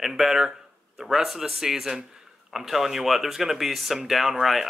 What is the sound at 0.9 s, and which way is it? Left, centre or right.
Speech, centre.